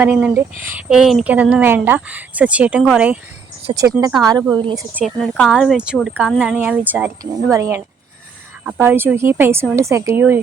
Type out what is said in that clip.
പറയുന്നുണ്ട്, എനിക്കതൊന്നും വേണ്ട, സച്ചിയേട്ടന്റെ കാറ് പോയില്ലേ, സച്ചിയേട്ടനൊരു കാറ് മേടിച്ച് കൊടുക്കാമെന്നാണ് ഞാൻ വിചാരിക്കുന്നതെന്ന് പറയുകയാണ്. അപ്പോൾ അവർ ചോദിക്കും, ഈ പൈസ കൊണ്ട് തികയുമോ?